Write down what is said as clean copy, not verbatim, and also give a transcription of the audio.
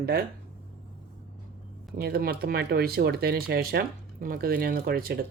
ഇനി ഇത് മൊത്തമായിട്ട് ഒഴിച്ച് കൊടുത്തതിന് ശേഷം നമുക്കിതിനെ ഒന്ന് കുഴച്ചെടുക്കാം.